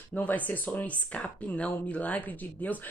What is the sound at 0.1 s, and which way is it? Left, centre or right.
Speech, left.